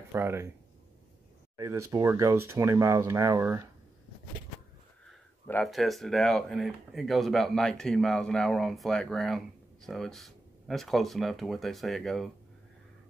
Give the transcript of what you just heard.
Friday. This board goes 20 miles an hour, but I've tested it out and it goes about 19 miles an hour on flat ground. So that's close enough to what they say it goes.